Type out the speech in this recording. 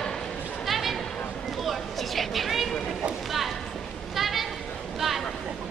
7, 4, 3, 5, 7, 5.